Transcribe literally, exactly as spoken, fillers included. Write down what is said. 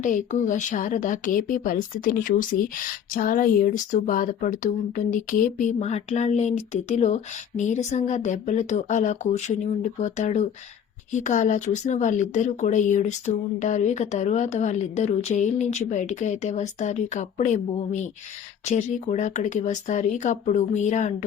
ఎక్కువగా శారద కేపీ పరిస్థితిని చూసి చాలా ఏడుస్తూ బాధపడుతూ ఉంటుంది. కేపీ మాట్లాడలేని స్థితిలో నీరసంగా దెబ్బలతో అలా కూర్చుని ఉండిపోతాడు. ఇక అలా చూసిన వాళ్ళిద్దరూ కూడా ఏడుస్తూ ఉంటారు. ఇక తరువాత వాళ్ళిద్దరూ జైలు నుంచి బయటికి అయితే వస్తారు. ఇక అప్పుడే భూమి, చెర్రీ కూడా అక్కడికి వస్తారు. ఇక అప్పుడు మీరా అంటూ.